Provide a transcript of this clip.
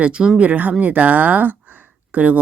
준비를 합니다. 그리고.